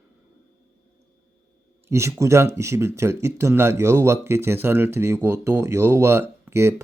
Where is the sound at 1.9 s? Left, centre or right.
Right.